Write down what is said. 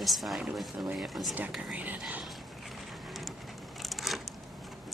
Satisfied with the way it was decorated.